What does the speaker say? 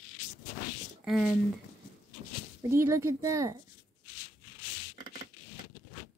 And what do you look at that?